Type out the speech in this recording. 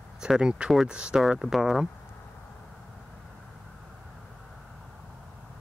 It's heading towards the star at the bottom.